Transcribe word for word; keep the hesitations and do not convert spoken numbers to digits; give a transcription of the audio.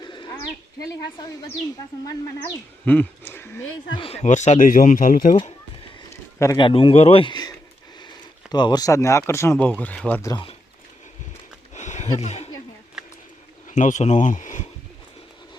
આ ઠેલી હાસવી બધી ને પાછું મન મન હાલું. હમ. મેં ચાલુ છે. વરસાદ જોમ ચાલુ થયો, કારણ કે આ ડુંગર હોય તો આ વરસાદને આકર્ષણ બહુ કરે વાદળા. એટલે નવસો નવ્વાણું.